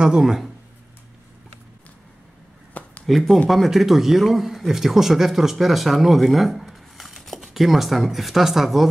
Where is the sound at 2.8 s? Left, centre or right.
Left.